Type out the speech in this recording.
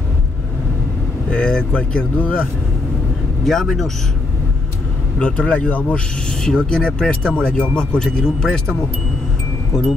Cualquier duda, llámenos. Nosotros le ayudamos, si no tiene préstamo, le ayudamos a conseguir un préstamo con un